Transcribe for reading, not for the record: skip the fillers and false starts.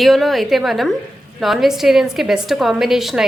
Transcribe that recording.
వీడియోలో అయితే మనం నాన్ వెజిటేరియన్స్కి బెస్ట్ కాంబినేషన్.